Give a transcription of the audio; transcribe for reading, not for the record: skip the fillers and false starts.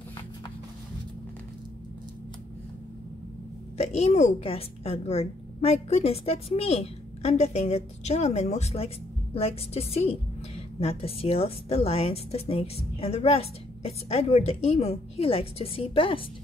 The emu, gasped Edward. My goodness, that's me. I'm the thing that the gentleman most likes to see. Not the seals, the lions, the snakes, and the rest. It's Edward the emu he likes to see best.